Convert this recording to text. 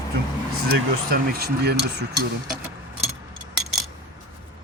Size göstermek için diğerini de söküyorum.